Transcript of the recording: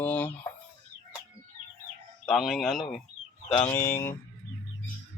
Tanging ano eh. Tanging.